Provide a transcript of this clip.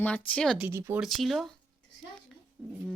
ঘুমাচ্ছে, আর দিদি পড়ছিল।